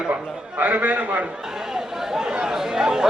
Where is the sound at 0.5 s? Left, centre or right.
Right.